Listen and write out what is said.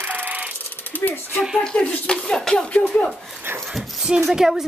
Come here, step back there just to be sure. Go, go, go. Seems like I was.